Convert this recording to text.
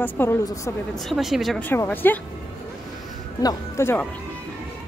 Sporo luzu w sobie, więc chyba się nie będziemy przejmować, nie? No, to działamy.